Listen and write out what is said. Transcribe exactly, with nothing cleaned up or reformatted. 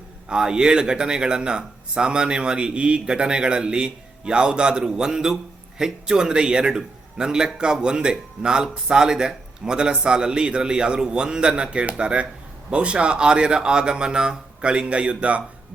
ಆ ಏಳು ಘಟನೆಗಳನ್ನು ಸಾಮಾನ್ಯವಾಗಿ ಈ ಘಟನೆಗಳಲ್ಲಿ ಯಾವುದಾದ್ರೂ ಒಂದು, ಹೆಚ್ಚು ಅಂದರೆ ಎರಡು, ನನ್ನ ಲೆಕ್ಕ ಒಂದೇ, ನಾಲ್ಕು ಸಾಲಿದೆ. ಮೊದಲ ಸಾಲಲ್ಲಿ ಇದರಲ್ಲಿ ಯಾವ್ದಾದ್ರು ಒಂದನ್ನು ಕೇಳ್ತಾರೆ. ಬಹುಶಃ ಆರ್ಯರ ಆಗಮನ, ಕಳಿಂಗ ಯುದ್ಧ.